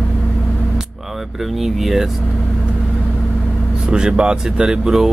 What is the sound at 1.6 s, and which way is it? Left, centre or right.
Speech, centre.